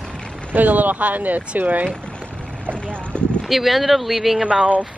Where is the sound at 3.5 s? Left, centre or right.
Centre.